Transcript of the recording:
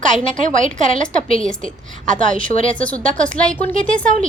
काही ना काही वाईट करायलाच टपलेली असते. आता ऐश्वर्याचं सुद्धा कसलं ऐकून घेते सावली.